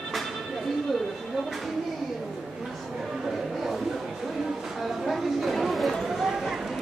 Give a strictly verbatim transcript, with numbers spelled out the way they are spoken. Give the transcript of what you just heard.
Cinco euros. Y luego tiene más.